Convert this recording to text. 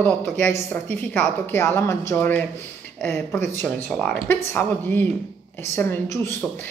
Prodotto che hai stratificato che ha la maggiore protezione solare. Pensavo di essere nel giusto.